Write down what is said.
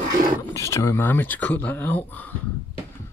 Just to remind me to cut that out.